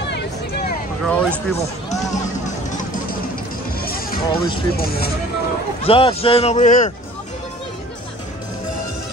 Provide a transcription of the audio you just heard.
Look at all these people. All these people, man. Zach, Zane over here.